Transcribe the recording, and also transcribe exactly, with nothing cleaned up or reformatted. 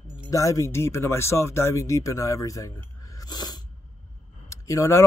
Diving deep into myself, diving deep into everything. You know, not